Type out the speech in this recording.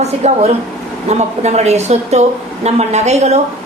வரும். நம்மளுடைய சொத்தோ நம்ம நகைகளோ.